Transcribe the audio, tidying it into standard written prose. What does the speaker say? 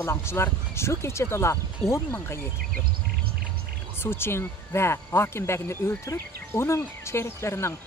قوزغىلاڭچىلار شۇ كېچىدىلا 10 مىڭغا يېتىپتۇ. سۇچىڭ ۋە ھاكىم بەگنى ئۆلتۈرۈپ، ئۇنىڭ چېرىكلىرىنىڭ.